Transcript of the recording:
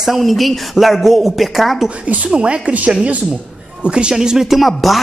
Ninguém largou o pecado. Isso não é cristianismo. O cristianismo, ele tem uma base.